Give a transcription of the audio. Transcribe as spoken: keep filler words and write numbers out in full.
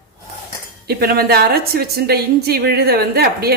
இப்போ நம்ம இந்த அரைச்சி வச்சிருந்த இஞ்சி விழுதை வந்து அப்படியே.